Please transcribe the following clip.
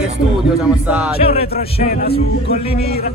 Studio siamo stati. C'è un retroscena su Gollini.